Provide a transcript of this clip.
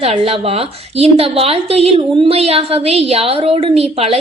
அல்லவா? இந்த வாழ்க்கையில் உண்மையாகவே யாரோடு நீ